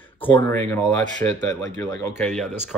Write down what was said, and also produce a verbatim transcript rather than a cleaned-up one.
Cornering and all that shit that like you're like, okay, yeah, this car